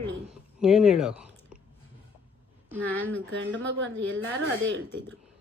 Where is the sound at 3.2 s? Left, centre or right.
Right.